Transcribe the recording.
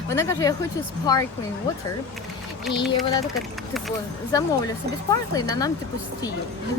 Вона каже: "Я хочу sparkling water". І вона така, типу, замовлю собі sparkling, а нам, типу, still.